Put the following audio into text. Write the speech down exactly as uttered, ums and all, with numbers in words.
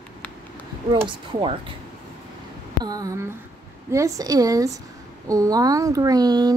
Roast pork. Um, this is long grain.